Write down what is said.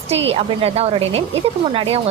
ஸ்ரீ அப்படின்றது தான் அவருடைய நேம். இதுக்கு முன்னாடி அவங்க